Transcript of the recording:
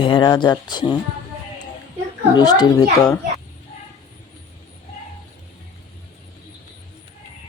ভেড়া যাচ্ছে বৃষ্টির ভিতর।